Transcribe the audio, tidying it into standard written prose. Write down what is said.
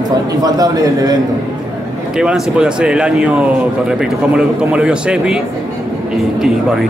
Infaltable el evento. ¿Qué balance puede hacer el año con respecto a cómo lo vio CESVI? Y bueno, y